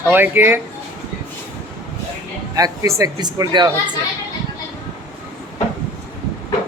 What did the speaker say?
সবাইকে এক পিস এক পিস করে দেওয়া হচ্ছে।